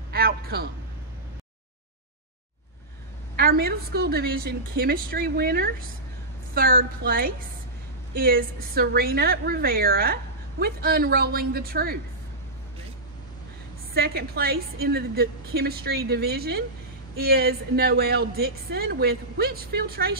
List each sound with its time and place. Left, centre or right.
0.1 s a sound: right
3.3 s a woman's voice: right
13.9 s a woman's voice: right